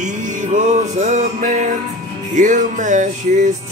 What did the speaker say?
Evil's a man, he'll mash his.